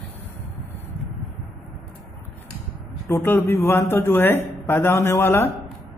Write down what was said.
Total विभवांतर जो है पैदा होने वाला।